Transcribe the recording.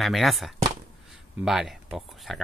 Amenaza. Vale, pues.